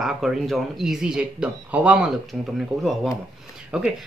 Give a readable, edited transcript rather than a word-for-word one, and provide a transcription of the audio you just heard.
આ કરીને જવાનું ઇઝી છે એકદમ, હવામાં લખજો, હું તમને કહું છું હવામાં. ઓકે.